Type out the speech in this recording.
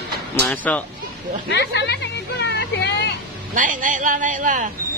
Masuk. Mas, sama sing iku lah, Dek. Naik, naiklah, naiklah.